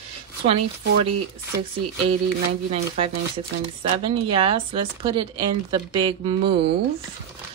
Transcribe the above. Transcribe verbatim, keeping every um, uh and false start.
twenty, forty, sixty, eighty, ninety, ninety-five, ninety-six, ninety-seven. Yes, let's put it in the big move.